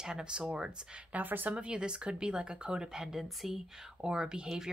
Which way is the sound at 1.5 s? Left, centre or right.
Right.